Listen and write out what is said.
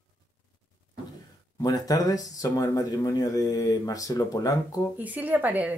Buenas tardes, somos el matrimonio de Marcelo Polanco y Silvia Paredes.